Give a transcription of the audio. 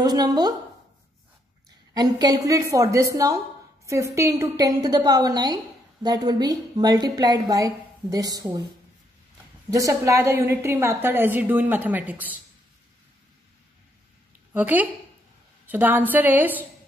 Number and calculate for this now. 50 into 10 to the power 9, that will be multiplied by this whole. Just apply the unitary method as you do in mathematics. Okay, so the answer is